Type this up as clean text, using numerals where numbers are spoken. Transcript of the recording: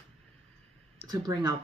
To bring out